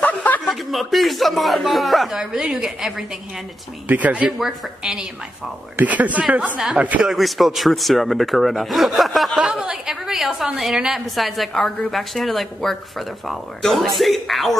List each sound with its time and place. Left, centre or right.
0.0 s a sound: left
0.5 s a man's voice: centre
3.8 s a woman's voice: centre
4.4 s a man's voice: centre
5.8 s a woman's voice: centre
7.1 s a man's voice: centre
9.4 s a woman's voice: centre